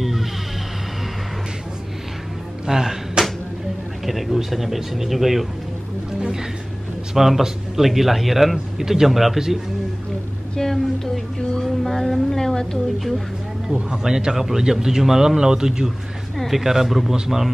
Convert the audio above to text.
Nah, akhirnya gue bisa nyampe sini juga yuk. Semalam pas lagi lahiran, itu jam berapa sih? Jam 7 malam lewat 7. Angkanya cakep loh, jam 7 malam lewat 7. Tapi karena berhubung semalam